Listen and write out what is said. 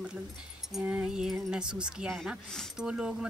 मतलब ये महसूस किया है ना, तो लोग।